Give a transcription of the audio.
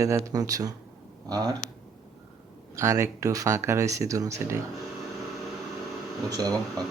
দাঁত উঁচু। আর আর একটু ফাঁকা রয়েছে দুনো সাইডে। উঁচু এবং ফাঁকা।